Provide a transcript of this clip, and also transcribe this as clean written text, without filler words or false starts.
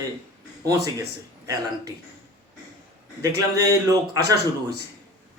পৌঁছে গেছে এলানটি। দেখলাম যে লোক আসা শুরু হয়েছে।